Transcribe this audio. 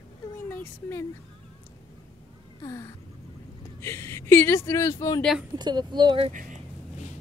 Really nice men. He just threw his phone down to the floor.